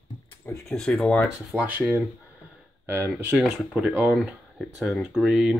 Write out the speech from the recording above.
As you can see, the lights are flashing. As soon as we put it on, it turns green.